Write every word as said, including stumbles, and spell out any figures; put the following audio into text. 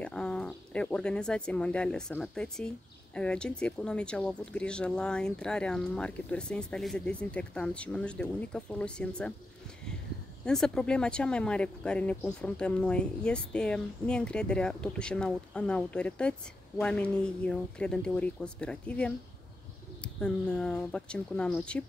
A Organizației Mondiale a Sănătății. Agenții economici au avut grijă la intrarea în marketuri să instaleze dezinfectant și mănuși de unică folosință. Însă problema cea mai mare cu care ne confruntăm noi este neîncrederea totuși în, în autorități. Oamenii cred în teorii conspirative, în vaccin cu nanochip.